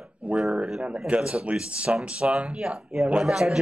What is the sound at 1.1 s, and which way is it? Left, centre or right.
Speech, right.